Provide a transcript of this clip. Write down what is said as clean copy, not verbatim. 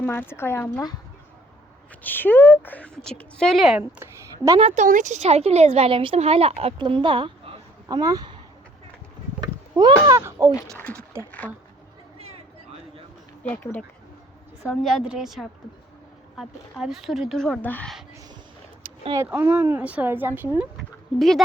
Artık ayağımla. Fıçık fıçık. Söylüyorum. Ben hatta onun için şarkı bile ezberlemiştim. Hala aklımda. Ama Vaa! Oy, gitti gitti. Aa. Bir dakika, bir dakika. Sanınca direğe çarptım. Abi, abi, sorry, dur orada. Evet, onu söyleyeceğim şimdi. Birden.